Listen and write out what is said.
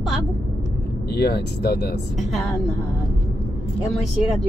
Pago. E antes da dança? Ah, nada. É mancheira do.